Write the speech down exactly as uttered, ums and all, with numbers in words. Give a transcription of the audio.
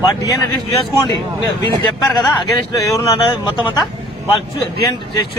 వాడు DNA test చేసుకోండి. వీళ్ళు చెప్పారు కదా, అగేనిస్ట్ లో ఎవరున్నారు మొత్తం అంతా వాళ్ళు డిఎన్ఏ టెస్ట్.